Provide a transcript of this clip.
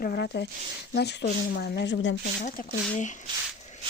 Прибирати наче теж немає. Ми вже будемо прибирати, коли.